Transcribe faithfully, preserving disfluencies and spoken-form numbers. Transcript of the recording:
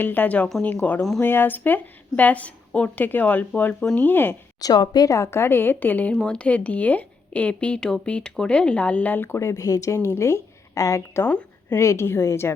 তেলটা যখনই গরম হয়ে আসবে, ব্যাস ওর থেকে অল্প অল্প নিয়ে চপের আকারে তেলের মধ্যে দিয়ে এপিট ওপিট করে লাল লাল করে ভেজে নিলেই একদম রেডি হয়ে যাবে।